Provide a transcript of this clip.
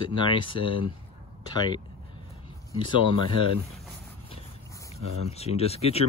It nice and tight. You saw on my head. So you can just get your